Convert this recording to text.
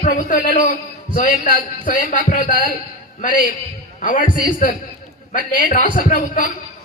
ప్రభుత్వంలో సోయం బాపురావు దాదాల్ మరి అవార్డ్స్ ఇస్తారు. మరి నేను రాష్ట్ర ప్రభుత్వం.